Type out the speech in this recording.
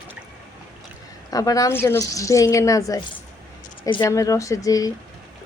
আবার আম যেন ভেঙে না যায়। এই যে আমের রসের যে।